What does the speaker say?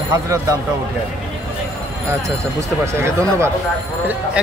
হাজরার দামটা উঠে আর কি। আচ্ছা আচ্ছা, বুঝতে পারছি। আচ্ছা, ধন্যবাদ।